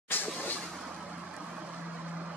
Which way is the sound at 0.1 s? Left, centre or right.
Left.